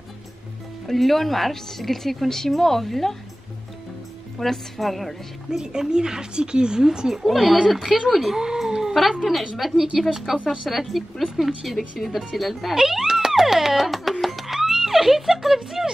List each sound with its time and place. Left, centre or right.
0.8 s a woman's voice: centre
4.4 s a woman's voice: centre
5.5 s speech: centre
7.2 s a woman's voice: centre
8.4 s dog: centre
9.2 s a woman's voice: centre
12.7 s music: centre